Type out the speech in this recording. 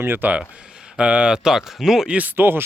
Пам'ятаю. Так, ну і з того,